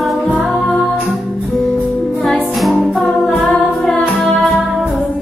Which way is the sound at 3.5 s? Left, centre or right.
Left.